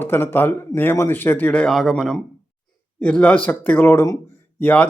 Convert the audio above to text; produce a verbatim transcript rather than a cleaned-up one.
പ്രവർത്തനത്താൽ നിയമനിഷേധിയുടെ ആഗമനം. എല്ലാ ശക്തികളോടും.